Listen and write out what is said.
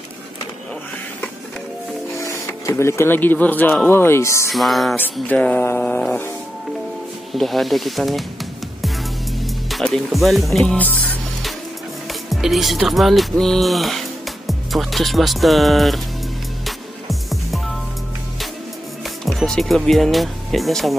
Kita balikan lagi di Forza. Woi, Mazda. Udah ada kita nih. Ada yang kebalik nih. Edisi terbalik nih. Fortress Buster. Apa sih kelebihannya? Kayaknya sama.